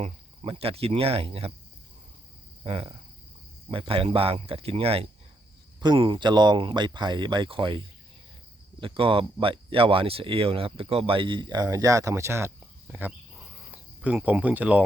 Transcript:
มันกัดกินง่ายนะครับ ใบไผ่มันบางกัดกินง่าย ผึ้งจะลองใบไผ่ใบข่อย แล้วก็ใบหญ้าหวานอิสราเอลนะครับ แล้วก็ใบหญ้าธรรมชาตินะครับ ผมเพิ่งจะลอง